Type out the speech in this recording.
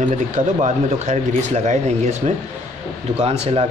में दिक्कत हो, बाद में तो खैर ग्रीस लगा ही देंगे इसमें, दुकान से ला।